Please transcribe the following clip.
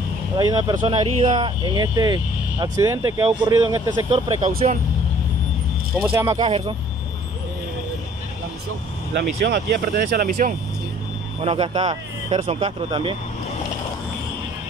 Hay una persona herida en este accidente que ha ocurrido en este sector. Precaución. ¿Cómo se llama acá, Gerson? La Misión. La Misión, aquí ya pertenece a la Misión. Sí. Bueno, acá está Gerson Castro también.